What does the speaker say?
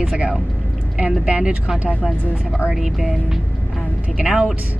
Ago, and the bandage contact lenses have already been taken out.